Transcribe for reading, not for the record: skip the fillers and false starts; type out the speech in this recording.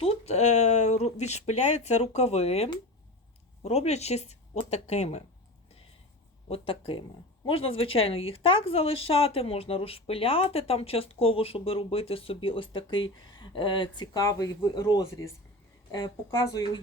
Тут відшпиляються рукави, роблячись отакими. Отакими. Можна, звичайно, їх так залишати, можна розшпиляти там частково, щоб робити собі ось такий цікавий розріз. Показую.